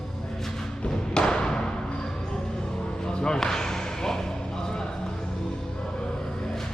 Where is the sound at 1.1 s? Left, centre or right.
Left.